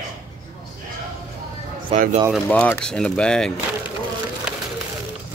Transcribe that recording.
$5 box in a bag.